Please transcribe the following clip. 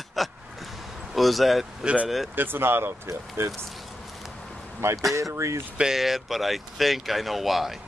Well, is that it? It's an auto tip. My battery's bad, but I think I know why.